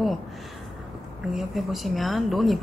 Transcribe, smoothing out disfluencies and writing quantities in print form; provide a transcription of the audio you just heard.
여기 옆에 보시면 논이.